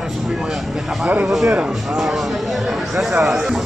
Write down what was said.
Supimos ya. ¿Ya resolvieron? Ah, gracias.